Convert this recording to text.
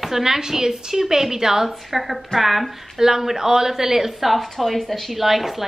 So now she has two baby dolls for her pram, along with all of the little soft toys that she likes.